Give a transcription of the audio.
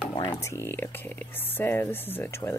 Warranty. Okay, so this is a toilet.